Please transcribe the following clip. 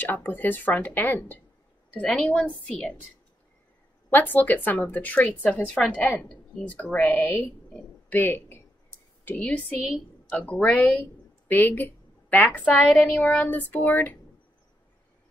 Up with his front end? Does anyone see it? Let's look at some of the traits of his front end. He's gray and big. Do you see a gray, big backside anywhere on this board?